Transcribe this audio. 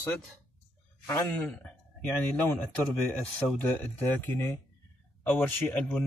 عن يعني لون التربة السوداء الداكنة. أول شيء البني.